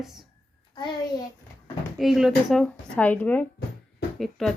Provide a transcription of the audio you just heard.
এইগুলোতে সব side bag একটু।